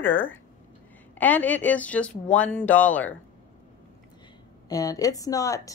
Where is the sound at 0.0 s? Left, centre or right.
Centre.